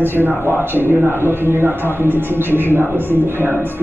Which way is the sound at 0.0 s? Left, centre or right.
Right.